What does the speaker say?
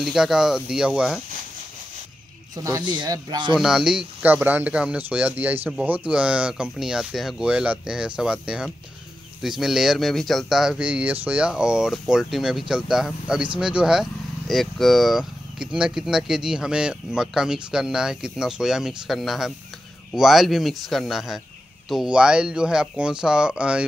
सोनालिका का दिया हुआ है, सोनाली है ब्रांड, सोनाली का ब्रांड का हमने सोया दिया। इसमें बहुत कंपनी आते हैं, गोयल आते हैं, सब आते हैं। तो इसमें लेयर में भी चलता है फिर ये सोया, और पोल्ट्री में भी चलता है। अब इसमें जो है एक कितना कितना केजी हमें मक्का मिक्स करना है, कितना सोया मिक्स करना है, ऑयल भी मिक्स करना है। तो ऑयल जो है आप कौन सा